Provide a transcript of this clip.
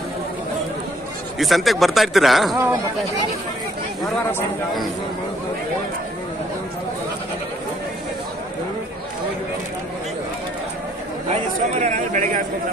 ಈ ಸಂತೆಗೆ ಬರ್ತಾ ಇರ್ತೀರಾ? ಬೆಳಗ್ಗೆ.